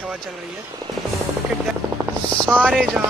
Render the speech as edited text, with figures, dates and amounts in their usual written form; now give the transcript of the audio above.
हवा चल रही है। तो look at that, सारे जहां।